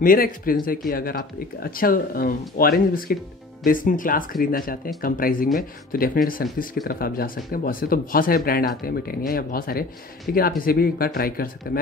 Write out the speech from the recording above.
मेरा एक्सपीरियंस है कि अगर आप एक अच्छा orange biscuit best in class खरीदना चाहते हैं कम प्राइसिंग में, तो डेफिनेटली सनफीस्ट की तरफ आप जा सकते हैं। बहुत सारे ब्रांड आते हैं, ब्रिटानिया या बहुत सारे, लेकिन आप इसे भी एक बार ट्राई कर सकते हैं।